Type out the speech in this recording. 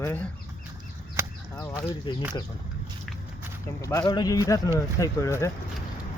હવે હા, આવી રીતે નીકળવાનું, કેમ કે બારોડો જેવી રાતનો થઈ પડ્યો છે.